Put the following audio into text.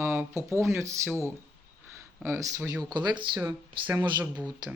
Поповню цю свою колекцію, все може бути.